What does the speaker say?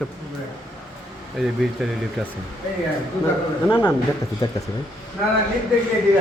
এই যে বিলটারি লিফট আছে। না না, দেখতেছি দেখতেছি ভাই। না না, লিফট দেখলে।